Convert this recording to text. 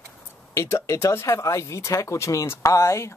It does have iVTEC, which means I,